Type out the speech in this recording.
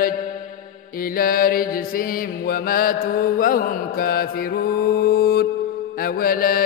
إلى رجسهم وماتوا وهم كافرون. أولا.